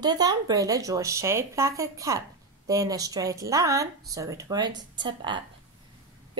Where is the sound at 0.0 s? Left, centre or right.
Centre.